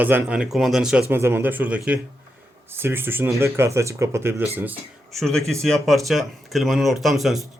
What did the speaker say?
Bazen hani kumandanın çalışma zamanında şuradaki switch tuşundan da kartı açıp kapatabilirsiniz. Şuradaki siyah parça klimanın ortam.